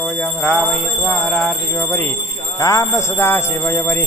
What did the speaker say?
यं रावयित्वा आरार्तियोपरि साम्ब सदाशिवयपरि।